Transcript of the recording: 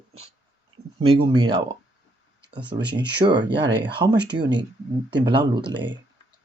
မေးခွန်းမေးတာပေါ့။ဆိုလို့ရှိရင် Sure ရတယ်။ How much do you need? သင်ဘယ်လောက်လိုသလဲ။